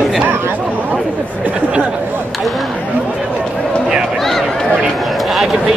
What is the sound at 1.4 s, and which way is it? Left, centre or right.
Speech, right.